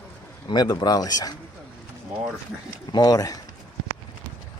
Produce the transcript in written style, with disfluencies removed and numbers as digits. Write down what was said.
Ми добралися. Море. Море.